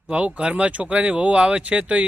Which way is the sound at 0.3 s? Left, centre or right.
Right.